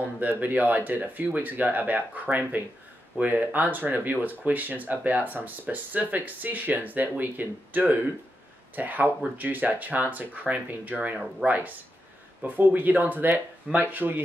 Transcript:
On the video I did a few weeks ago about cramping. We're answering a viewer's questions about some specific sessions that we can do to help reduce our chance of cramping during a race. Before we get onto that, make sure you